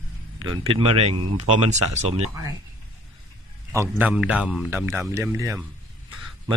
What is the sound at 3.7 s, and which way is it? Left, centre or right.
A man's voice, centre.